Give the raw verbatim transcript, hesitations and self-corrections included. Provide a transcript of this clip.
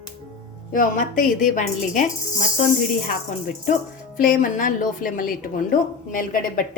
ಇವಾಗ ಮತ್ತೆ ಇದೇ ಬಾಣಲಿಗೆ ಮತ್ತೊಂದು ಹಿಡಿ ಹಾಕೊಂಡ್ಬಿಟ್ಟು ಫ್ಲೇಮನ್ನು ಲೋ ಫ್ಲೇಮಲ್ಲಿ ಇಟ್ಕೊಂಡು ಮೇಲ್ಗಡೆ ಬಟ್ಟೆ.